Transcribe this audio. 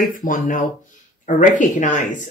Man nou recognize.